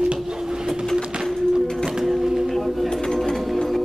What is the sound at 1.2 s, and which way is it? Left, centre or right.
Music, centre.